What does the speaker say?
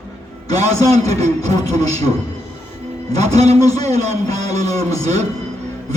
Gaziantep'in kurtuluşu, vatanımıza olan bağlılığımızı.